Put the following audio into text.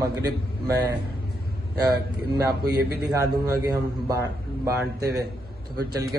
मगरिब में मैं आपको ये भी दिखा दूंगा कि हम बांटते हुए, तो फिर चल के।